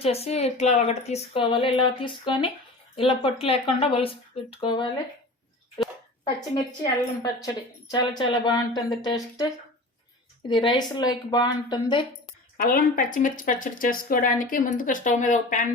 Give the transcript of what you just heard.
చేసి ఇట్లా ఒకటి తీసుకోవాలి. ఇలా తీసుకొని ఇలా పొట్టు లేకుండా ఒలిసి పెట్టుకోవాలి. పచ్చిమిర్చి అల్లం పచ్చడి చాలా చాలా బాగుంటుంది టేస్ట్. ఇది రైస్లోకి బాగుంటుంది. అల్లం పచ్చిమిర్చి పచ్చడి చేసుకోవడానికి ముందుగా స్టవ్ మీద ఒక ప్యాన్.